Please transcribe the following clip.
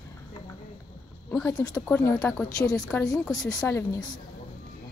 Мы хотим, чтобы корни вот так вот через корзинку свисали вниз.